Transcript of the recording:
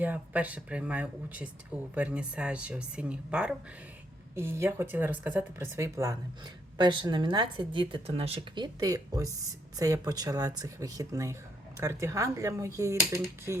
Я вперше приймаю участь у вернісажі осінніх барв, і я хотіла розказати про свої плани. Перша номінація "Діти то наші квіти". Ось це я почала цих вихідних кардіган для моєї доньки.